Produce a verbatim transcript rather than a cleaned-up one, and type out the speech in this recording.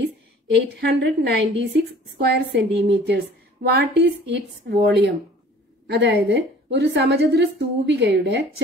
Eight hundred ninety six square centimetres. What is its volume? അതായത് ഒരു സമചതുര സ്തൂപികയുടെ.